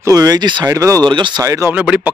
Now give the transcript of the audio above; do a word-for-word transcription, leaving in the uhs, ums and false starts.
तो विवेक जी साइड पे तो उधर गए, साइड तो आपने बड़ी।